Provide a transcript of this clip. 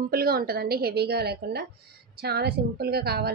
సింపుల్గా ఉంటుందండి, హెవీగా లేకుండా చాలా సింపుల్గా కావాలి.